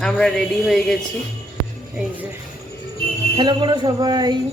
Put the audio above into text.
আমরা রেডি হয়ে গেছি। এই যে হ্যালো করো সবাই।